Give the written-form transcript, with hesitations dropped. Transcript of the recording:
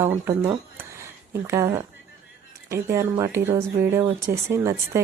ఉంటుందో. ఇంకా ఇదే అనమాట ఈరోజు వీడియో వచ్చేసి. నచ్చితే.